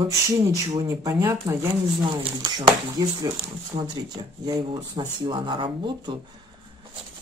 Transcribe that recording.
Вообще ничего не понятно, я не знаю, девчонки. Если, смотрите, я его сносила на работу.